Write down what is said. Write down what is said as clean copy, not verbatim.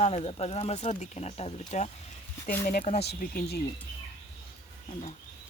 ആണിത്. അപ്പോൾ അത് നമ്മൾ ശ്രദ്ധിക്കണം കേട്ടോ. അത് പറ്റാ തെങ്ങിനെയൊക്കെ നശിപ്പിക്കുകയും ചെയ്യും. കണ്ടോ?